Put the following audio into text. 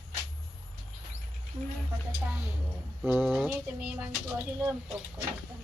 เขาจะตั้งอยู่ อันนี้จะมีบางตัวที่เริ่มตกก็มี